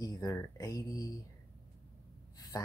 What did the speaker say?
Either 80,000.